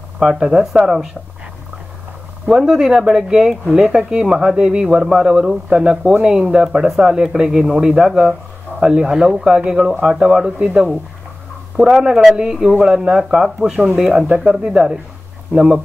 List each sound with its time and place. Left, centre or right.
0.2 s speech: centre
2.4 s speech: centre
13.9 s speech: right